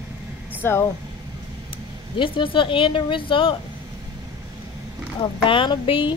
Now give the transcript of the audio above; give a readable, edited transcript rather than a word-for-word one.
So this is the end result of Vinyl B.